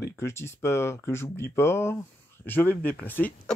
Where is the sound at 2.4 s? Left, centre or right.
Left.